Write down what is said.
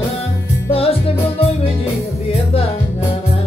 Bashkë të këndoj me gjithë jeta.